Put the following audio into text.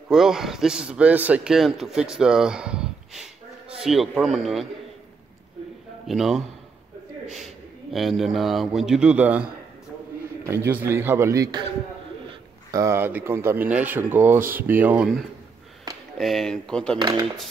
Well, this is the best I can to fix the seal permanently, you know. And then when you do that, and usually you have a leak, the contamination goes beyond and contaminates.